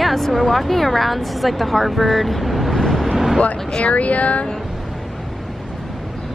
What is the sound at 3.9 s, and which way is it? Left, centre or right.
Speech, left.